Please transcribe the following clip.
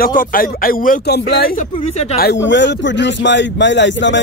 I will comply. I will produce my license and my